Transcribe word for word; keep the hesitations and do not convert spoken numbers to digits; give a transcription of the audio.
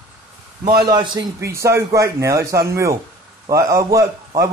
My life seems to be so great now, it's unreal. Right, I work, I